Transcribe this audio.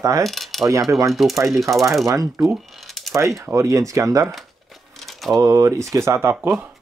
है। और यहाँ पे 125 लिखा हुआ है, 125। और ये इसके अंदर और इसके साथ आपको।